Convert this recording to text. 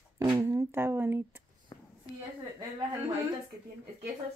Está bonito. Sí, es las almohaditas que tiene. Es que esas.